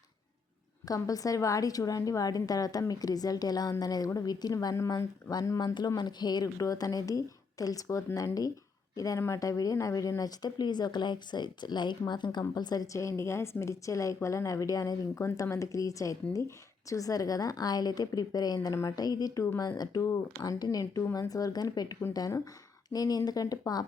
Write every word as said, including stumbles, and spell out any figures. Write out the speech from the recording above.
Compulsory వాడి చూడండి. వాడిన తర్వాత మీకు రిజల్ట్ ఎలా ఉందనేది కూడా with in one month one మంత్లో మనకి హెయిర్ గ్రోత్ అనేది తెలిసిపోతుందండి. ఇదనమాట వీడియో. నా వీడియో నచ్చితే ప్లీజ్ ఒక లైక్ లైక్ మాత్రం కంపల్సరీ చేయండి గాయస్. మీరు ఇచ్చే లైక్ వల్ల నా వీడియో అనేది ఇంకొంతమందికి రీచ్ అవుతుంది. చూసారు కదా, ఆయిల్ అయితే ప్రిపేర్ అయిందనమాట. ఇది two month two అంటే నేను టూ మంత్స్ వరకు కానీ పెట్టుకుంటాను నేను, ఎందుకంటే పాప.